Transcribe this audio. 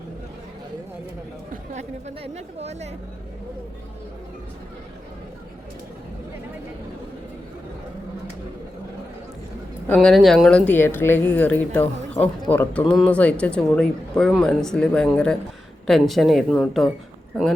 അതിനിപ്പോ എന്നിട്ട് പോലെ. അങ്ങനെ ഞങ്ങളും തിയേറ്ററിലേക്ക് കയറി കേട്ടോ. ഓ, പുറത്തുനിന്ന് സഹിച്ച ചൂട് ഇപ്പോഴും മനസ്സിൽ ഭയങ്കര ടെൻഷനായിരുന്നു കേട്ടോ. അങ്ങനെ.